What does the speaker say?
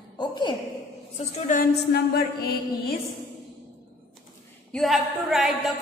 Okay. So students, number A is you have to write the